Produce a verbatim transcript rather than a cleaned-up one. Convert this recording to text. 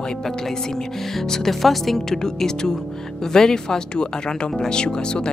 Hyperglycemia. So the first thing to do is to very fast do a random blood sugar so that